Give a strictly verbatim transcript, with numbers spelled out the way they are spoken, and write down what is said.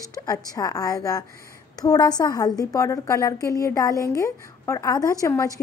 अच्छा आएगा। थोड़ा सा हल्दी पाउडर कलर के लिए डालेंगे और आधा चम्मच।